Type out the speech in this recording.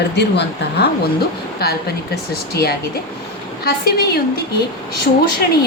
ಬರೆದಿರುವಂತಹ ಒಂದು ಕಾಲ್ಪನಿಕ ಸೃಷ್ಟಿಯಾಗಿದೆ. ಹಸಿವೆಯೊಂದಿಗೆ ಶೋಷಣೆಯ.